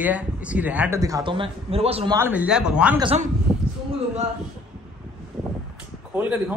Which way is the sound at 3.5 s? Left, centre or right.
Centre.